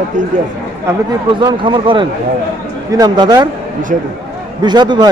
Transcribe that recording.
তিনটে আছে। আপনি কি প্রজনন খামার করেন? কি নাম দাদার? বিষাদু। বিষাদু ভাই।